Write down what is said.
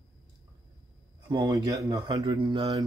I'm only getting 109